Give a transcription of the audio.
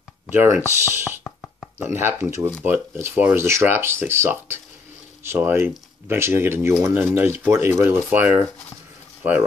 Endurance. Nothing happened to it, but as far as the straps, they sucked. So I eventually gonna get a new one, and I bought a regular Fire.